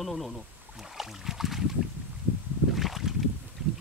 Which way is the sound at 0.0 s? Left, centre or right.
Centre.